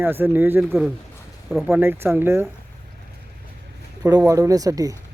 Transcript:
असं नियोजन करून रोपांना एक चांगलं पुढं वाढवण्यासाठी.